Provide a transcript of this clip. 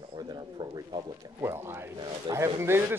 Or that are pro-Republican. Well, I haven't made a